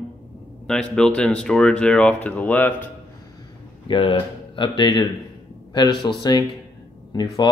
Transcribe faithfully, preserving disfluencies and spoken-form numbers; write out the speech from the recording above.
Nice built-in storage there off to the left. You got a updated pedestal sink, new faucet.